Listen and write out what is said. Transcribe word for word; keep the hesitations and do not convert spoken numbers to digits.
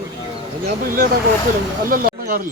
ഞാൻ ഇല്ല ചേട്ടാ, കുഴപ്പമില്ല. അല്ലല്ല, കാറില്ല.